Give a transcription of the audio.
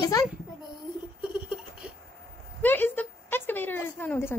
This one? Where is the excavator? No, this one.